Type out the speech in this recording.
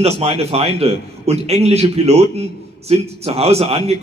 Das meine Feinde. Und englische Piloten sind zu Hause angekommen.